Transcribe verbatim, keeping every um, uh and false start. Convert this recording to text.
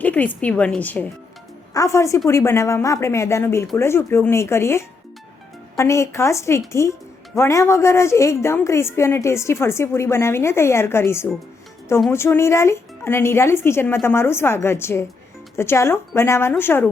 Crispy બની છે. આ ફરસી પૂરી બનાવવામાં આપણે મેદાનો બિલકુલ જ ઉપયોગ નહીં કરીએ અને એક ખાસ ટ્રીકથી વણ્યા વગર જ એકદમ ક્રિસ્પી અને ટેસ્ટી ફરસી પૂરી બનાવીને તૈયાર કરીશું. તો હું છું નિરાલી અને નિરાલીસ કિચનમાં તમારું સ્વાગત છે. તો ચાલો, બનાવવાનું શરૂ.